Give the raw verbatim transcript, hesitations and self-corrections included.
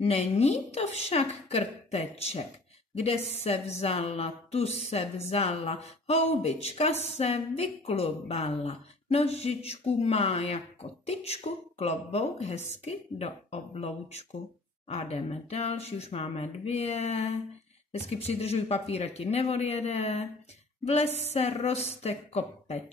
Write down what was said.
Není to však krteček. Kde se vzala, tu se vzala, houbička se vyklubala. Nožičku má jako tyčku, klobouk hezky do obloučku. A jdeme další, už máme dvě. Hezky přidržuj papír, ať ti neodjede. V lese roste kopeček.